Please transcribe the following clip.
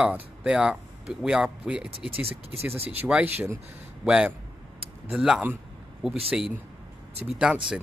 It is a situation where the lamb will be seen to be dancing.